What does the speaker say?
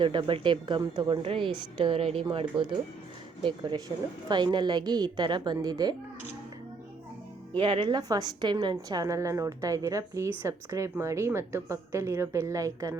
Double tape gum ತೊಗೊಂಡ್ರೆ ಇಷ್ಟು ready ಮಾಡ್ಬೋದು ಡೆಕೋರೇಷನು. ಫೈನಲಾಗಿ ಈ ಥರ ಬಂದಿದೆ. ಯಾರೆಲ್ಲ ಫಸ್ಟ್ ಟೈಮ್ ನನ್ನ ಚಾನಲ್ನ ನೋಡ್ತಾ ಇದ್ದೀರಾ, ಪ್ಲೀಸ್ ಸಬ್ಸ್ಕ್ರೈಬ್ ಮಾಡಿ ಮತ್ತು ಪಕ್ಕದಲ್ಲಿರೋ ಬೆಲ್ ಐಕನ್.